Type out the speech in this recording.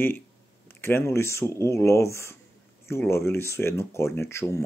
I krenuli su u lov i ulovili su jednu kornjaču u